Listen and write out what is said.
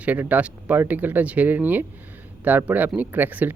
সেটা ডাস্ট পার্টিকেলটা ঝেড়ে নিয়ে তারপরে আপনি ক্র্যাকসিল।